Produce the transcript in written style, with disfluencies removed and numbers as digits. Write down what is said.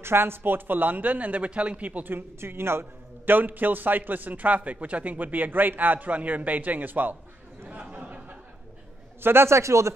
Transport for London, and they were telling people to don't kill cyclists in traffic, which I think would be a great ad to run here in Beijing as well. So that's actually all the